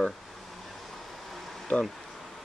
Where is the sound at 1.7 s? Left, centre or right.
Left.